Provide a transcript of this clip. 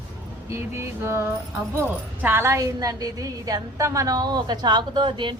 ఇది అబ్బో చాలా అయిందండి. ఇది అంతా మనం ఒక చాకుతో దేంట్లో.